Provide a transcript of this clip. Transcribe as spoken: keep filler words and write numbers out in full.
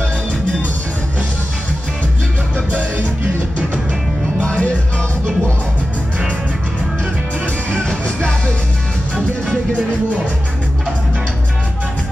You got the banging, my head on the wall. Stop it! I can't take it anymore.